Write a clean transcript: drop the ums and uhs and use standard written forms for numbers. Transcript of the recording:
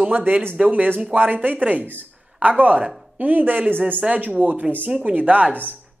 Soma deles deu mesmo 43. Agora, um deles excede o outro em 5 unidades?